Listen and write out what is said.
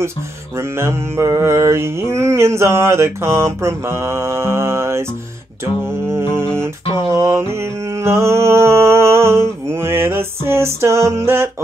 Remember, unions are the compromise. Don't fall in love with a system that